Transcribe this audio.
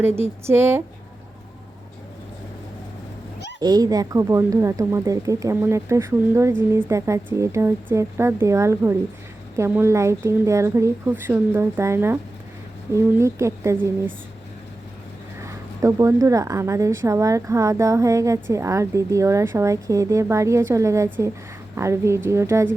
দিচ্ছে। এই দেখো বন্ধুরা, তোমাদেরকে কেমন একটা সুন্দর জিনিস দেখাচ্ছি। এটা হচ্ছে একটা দেওয়াল ঘড়ি। কেমন লাইটিং দেওয়াল ঘড়ি, খুব সুন্দর, তাই না? ইউনিক একটা জিনিস। তো বন্ধুরা, আমাদের সবার খাওয়া দাওয়া হয়ে গেছে, আর দিদি ওরা সবাই খেয়ে দিয়ে বাড়িও চলে গেছে। আর ভিডিওটা আজকে।